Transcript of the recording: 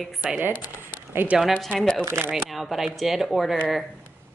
Excited. I don't have time to open it right now, but I did order